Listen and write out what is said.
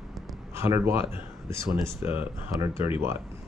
100 watt. This one is the 130 watt.